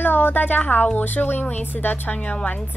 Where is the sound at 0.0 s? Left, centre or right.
Left.